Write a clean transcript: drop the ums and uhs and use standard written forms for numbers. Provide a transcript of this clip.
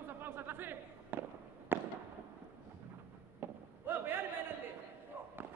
Pausa, pausa, café.